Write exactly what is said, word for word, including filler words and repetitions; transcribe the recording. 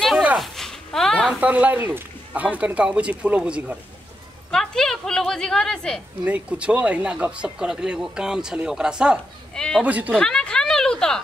धान तान लारि लू, हम कनिका अबै छी फूलो भौजी घरे। कथी है फूलो भौजी घरे से? नहीं कुछो, अहिना गपशप करऽ के लिए एगो काम छलै ओकरा से। अबै छी तुरंत। खाना खा लू त।